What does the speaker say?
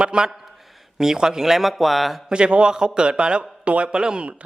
มัดๆมีความแข็งแรงมากกว่า ไม่ใช่เพราะว่าเขาเกิดมาแล้วตัวเริ่ม